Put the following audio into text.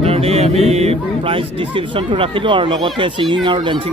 আমি প্ৰাইজ ডিষ্ট্ৰিবিউশ্যনটো ৰাখিলোঁ আৰু লগতে ছিংগিং আৰু ডেন্সিং।